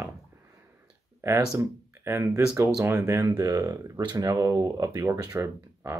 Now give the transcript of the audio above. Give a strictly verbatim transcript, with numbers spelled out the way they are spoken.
As the, and this goes on, and then the ritornello of the orchestra uh,